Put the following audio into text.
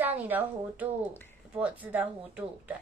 照你的弧度，脖子的弧度，对。